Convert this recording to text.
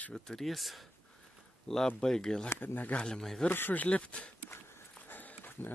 Švyturys. Labai gaila, kad negalima į viršų užlipt.